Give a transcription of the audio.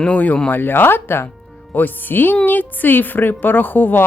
Малята осінні цифри порахувати.